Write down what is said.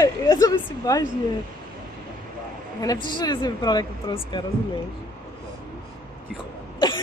Já to myslím vážně. Já nepřišel, že jsi vypadal jako troska, rozumíš? Ticho.